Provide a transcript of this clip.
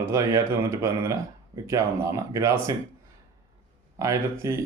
5311-ന് വിൽക്കാവുന്നതാണ്. Grasim 1000.